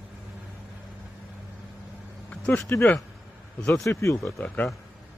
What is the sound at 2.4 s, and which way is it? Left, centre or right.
Speech, centre.